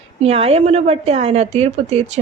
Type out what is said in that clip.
న్యాయమును బట్టి ఆయన తీర్పు తీర్చెను.